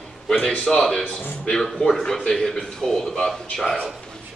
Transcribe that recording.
When they saw this, they reported what they had been told about the child.